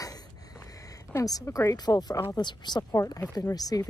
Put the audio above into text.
I'm so grateful for all the support I've been receiving.